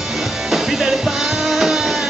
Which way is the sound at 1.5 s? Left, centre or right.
Centre.